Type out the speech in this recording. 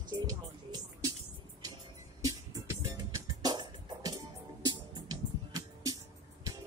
J.